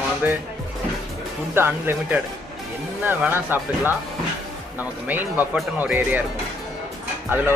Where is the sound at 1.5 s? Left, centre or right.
Centre.